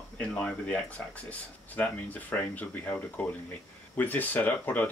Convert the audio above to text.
in line with the x-axis. So that means the frames will be held accordingly. With this setup, what I'll